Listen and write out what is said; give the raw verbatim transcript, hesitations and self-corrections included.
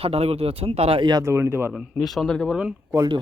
ছাদ ঢালাই করতে যাচ্ছেন, তারা এই হাতগুলো নিতে পারবেন, নিঃসন্দেহে নিতে পারবেন, কোয়ালিটি।